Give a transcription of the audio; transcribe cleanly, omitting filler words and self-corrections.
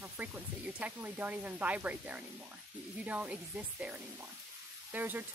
Frequency. You technically don't even vibrate there anymore. You don't exist there anymore. Those are